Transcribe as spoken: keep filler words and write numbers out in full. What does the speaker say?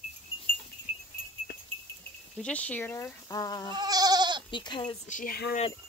We just sheared her uh, because she had